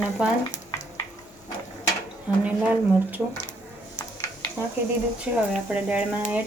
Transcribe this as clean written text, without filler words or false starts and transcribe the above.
પાન અને લાલ મરચું નાખી દીધું છે. હવે આપણે દાળમાં એડ.